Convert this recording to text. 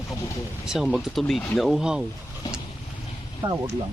Isang magtutubig na uhaw. Tawag lang.